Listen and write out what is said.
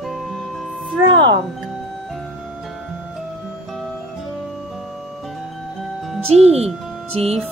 Frog. G. G.